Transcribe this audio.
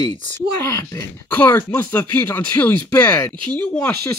What happened? Clark must have peed on Tilly's bed. Can you wash this?